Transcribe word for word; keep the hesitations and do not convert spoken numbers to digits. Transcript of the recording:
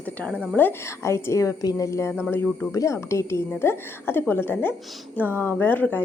ചെയ്തിട്ടാണ് നമ്മൾ അയച്ച് പിന്നെ നമ്മൾ യൂട്യൂബിൽ അപ്ഡേറ്റ് ചെയ്യുന്നത്. അതേപോലെ തന്നെ വേറൊരു കാര്യം.